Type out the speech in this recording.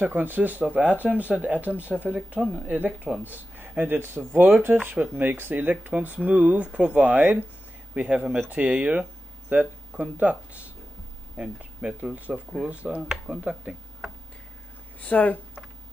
Consists of atoms, and atoms have electrons. And it's the voltage that makes the electrons move, provide we have a material that conducts. And metals, of course, are conducting. So,